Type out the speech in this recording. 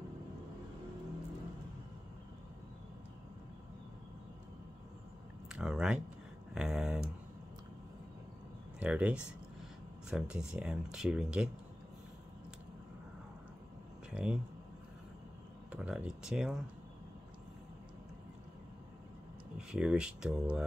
Alright, and here it is, 17cm, 3 ringgit. Okay, product detail. If you wish to